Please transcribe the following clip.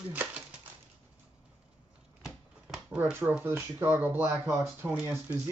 Retro for the Chicago Blackhawks, Tony Esposito.